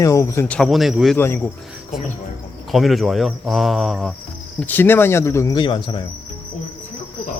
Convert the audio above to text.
무슨 자본의 노예도 아니고. 거미 좋아해요. 거미. 거미를 좋아해요? 아, 근데 지네 마니아들도 은근히 많잖아요. 생각보다.